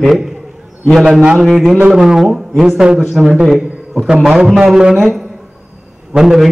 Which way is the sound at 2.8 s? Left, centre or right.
Centre.